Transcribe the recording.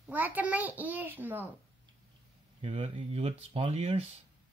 What are my ears small? You got small ears?